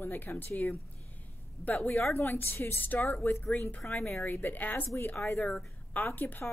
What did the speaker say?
When they come to you. But we are going to start with green primary, but as we either occupy